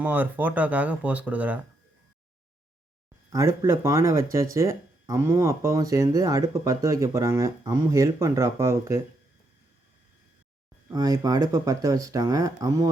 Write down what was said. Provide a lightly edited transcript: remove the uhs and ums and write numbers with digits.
அம்மா ஒரு ஃபோட்டோக்காக போஸ் கொடுக்குறா. அடுப்பில் பானை வச்சாச்சு. அம்மும் அப்பாவும் சேர்ந்து அடுப்பை பற்ற வைக்க போகிறாங்க. அம்மு ஹெல்ப் பண்ணுறா அப்பாவுக்கு. இப்போ அடுப்பை பற்ற வச்சுட்டாங்க. அம்மு.